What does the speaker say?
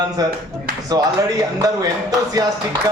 Sir. So already అందరూ enthusiastic గా.